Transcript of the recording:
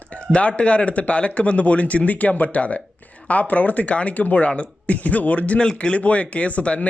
നാട്ടുകാരെടുത്തിട്ട് അലക്കുമെന്ന് പോലും ചിന്തിക്കാൻ പറ്റാതെ ആ പ്രവൃത്തി കാണിക്കുമ്പോഴാണ് ഇത് ഒറിജിനൽ കിളിപോയ കേസ് തന്നെ.